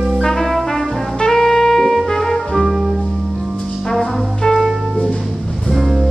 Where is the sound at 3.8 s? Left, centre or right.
Centre.